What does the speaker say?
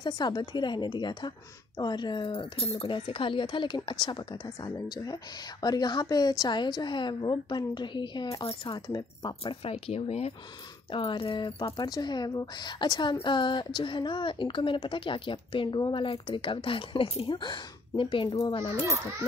साबुत ही रहने दिया था और फिर हम लोगों ने ऐसे खा लिया था, लेकिन अच्छा पका था सालन जो है। और यहाँ पे चाय जो है वो बन रही है और साथ में पापड़ फ्राई किए हुए हैं। और पापड़ जो है वो अच्छा जो है ना, इनको मैंने पता क्या किया, पेंडुओं वाला एक तरीका बताने लगी हूँ। नहीं, पेंडुओं वाला नहीं, मतलब।